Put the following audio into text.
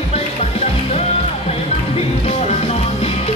ไปบักจันเด้อไปน้ำพี่บ่ละน้อง